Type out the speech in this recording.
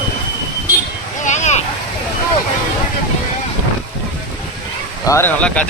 பாருங்க, நல்லா.